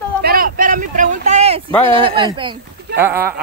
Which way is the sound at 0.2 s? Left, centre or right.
Right.